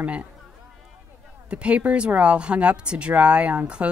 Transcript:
The papers were all hung up to dry on clothes.